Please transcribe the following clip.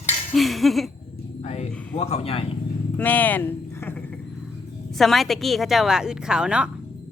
ไอ้หัวเขาใหญ่ แม่น สมัยตะกี้เขาเจ้าว่าอึดเขาเนาะ